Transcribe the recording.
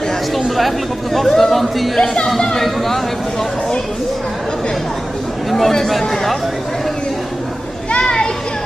Stonden we eigenlijk op te wachten, want die van de PvdA heeft het al geopend. Die Monumentendag.